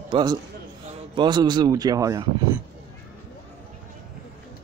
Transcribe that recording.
不知道是不是吴家花呀？